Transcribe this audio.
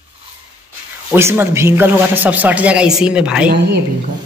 वैसे मत भींगल होगा तो सब सट जाएगा इसी में भाई। नहीं है भींगल।